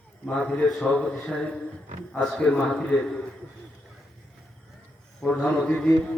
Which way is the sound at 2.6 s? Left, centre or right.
Centre.